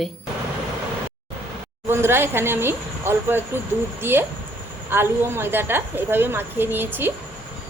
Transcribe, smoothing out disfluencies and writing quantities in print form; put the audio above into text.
বন্ধুরা, এখানে আমি অল্প একটু দুধ দিয়ে আলু ও ময়দাটা এভাবে মাখিয়ে নিয়েছি।